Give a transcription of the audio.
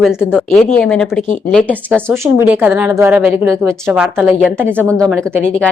వెళ్తుందో. ఏది ఏమైనప్పటికీ లేటెస్ట్ గా సోషల్ మీడియా కథనాల ద్వారా వెలుగులోకి వచ్చిన వార్తల్లో ఎంత నిజముందో మనకు తెలియదు.